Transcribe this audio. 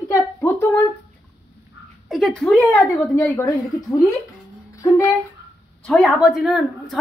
이게 보통은 이게 둘이 해야 되거든요. 이거를 이렇게 둘이. 근데 저희 아버지는.